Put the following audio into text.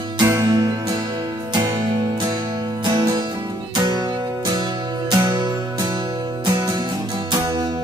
(no speech)